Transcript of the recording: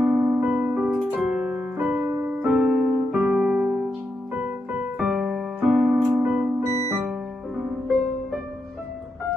(no speech)